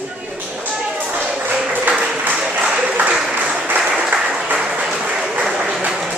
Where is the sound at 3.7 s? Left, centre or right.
Right.